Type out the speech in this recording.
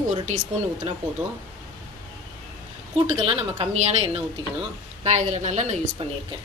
ஒரு டீஸ்பூன் ஊற்றினா போதும். கூட்டுக்கெல்லாம் நம்ம கம்மியான எண்ணெய் ஊற்றிக்கணும். நான் இதில் நல்லெண்ணெய் யூஸ் பண்ணியிருக்கேன்.